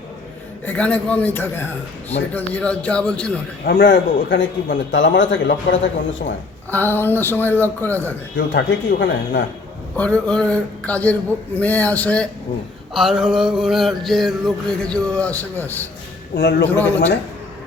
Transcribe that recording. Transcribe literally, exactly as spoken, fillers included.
এখানে কমই থাকে, হ্যাঁ, সেটা যেটা যা বলছেন ওটা। আমরা ওখানে কি মানে তালা মারা থাকে, লক করা থাকে অন্য সময়? আর অন্য সময় লক করা থাকে। কেউ থাকে কি ওখানে? না। ওর ওর কাজের ব- মেয়ে আসে, হুম। আর হলো ওনার যে লোক রেখেছে ও আসে, ব্যাস। ওনার লোক রেখেছে মানে?